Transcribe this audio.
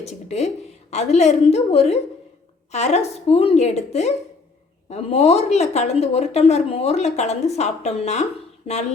வச்சுக்கிட்டு அதிலிருந்து ஒரு அரை ஸ்பூன் எடுத்து மோரில் கலந்து, ஒரு டம்ளர் மோரில் கலந்து சாப்பிட்டோம்னா நல்ல.